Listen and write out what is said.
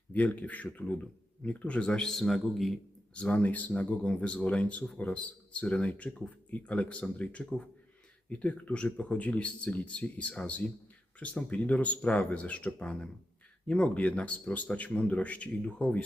Wielkie wśród ludu. Niektórzy zaś z synagogi zwanej synagogą Wyzwoleńców oraz Cyrenejczyków i Aleksandryjczyków i tych, którzy pochodzili z Cylicji i z Azji, przystąpili do rozprawy ze Szczepanem. Nie mogli jednak sprostać mądrości i duchowi.